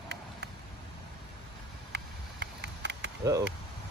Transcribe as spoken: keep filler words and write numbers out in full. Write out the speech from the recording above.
Uh-oh.